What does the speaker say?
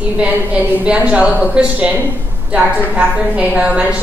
An evangelical Christian, Dr. Katharine Hayhoe mentioned.